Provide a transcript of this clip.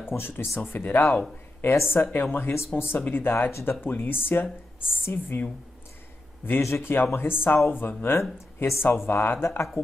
Constituição Federal, essa é uma responsabilidade da Polícia Civil. Veja que há uma ressalva, né? Ressalvada a